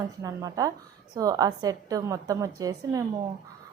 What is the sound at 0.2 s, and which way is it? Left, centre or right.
A woman's voice, centre.